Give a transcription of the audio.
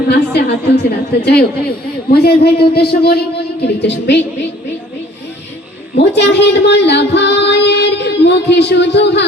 হাসছে, হাত তুলছে না। তো যাই হোক, মুজাহিদ ভাইকে উদ্দেশ্য করি কি লিখতে শুনবে। মুজাহিদ মোল্লা ভাইয়ের মুখে শুধু।